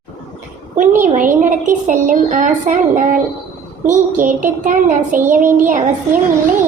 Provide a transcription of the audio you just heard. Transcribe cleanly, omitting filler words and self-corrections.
உன்னை வழிநடத்தி செல்லும் ஆசான் நான். நீ கேட்டுத்தான் நான் செய்ய வேண்டிய அவசியம் இல்லை.